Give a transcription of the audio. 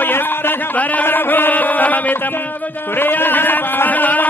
యత్తద్వరమమితం కుర్యాత్.